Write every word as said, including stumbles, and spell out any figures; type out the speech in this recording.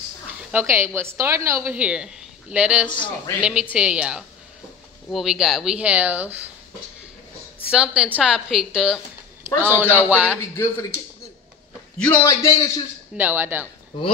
Okay, well, starting over here, let us, let me tell y'all what we got. We have something Ty picked up. First I don't know why. It'd be good for the kids. You don't like Danishes? No, I don't.